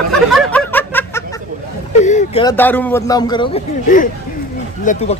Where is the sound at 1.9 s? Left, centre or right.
Centre.